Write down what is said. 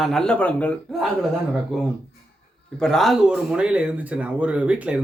நல்ல பலன்கள் ராகுல தான் நடக்கும். இப்போ ராகு ஒரு முனையில் இருந்துச்சுன்னா, ஒரு வீட்டில்.